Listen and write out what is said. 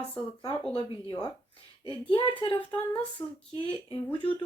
Hastalıklar olabiliyor. Diğer taraftan nasıl ki vücudu